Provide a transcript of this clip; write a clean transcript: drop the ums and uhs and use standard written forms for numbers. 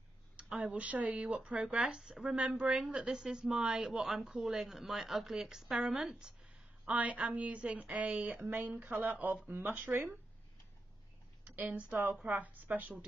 I will show you what progress, remembering that this is my what I'm calling my ugly experiment. I am using a main colour of mushroom in Stylecraft Special